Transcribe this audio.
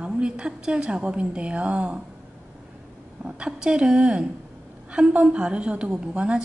마무리 탑젤 작업인데요. 탑젤은 한 번 바르셔도 뭐 무관하지.